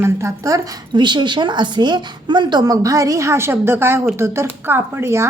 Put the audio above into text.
म्हणतात? तर विशेषण असे म्हणतो. मग भारी हा शब्द काय होतो? तर कापड या.